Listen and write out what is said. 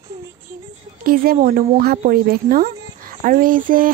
কি যে মনোমোহা পৰিৱেশ ন! আৰু এই যে।